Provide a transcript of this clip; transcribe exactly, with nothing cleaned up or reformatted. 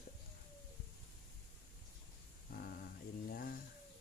Nah, ininya.